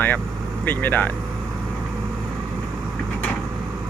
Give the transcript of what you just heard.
ครับ วิ่งไม่ได้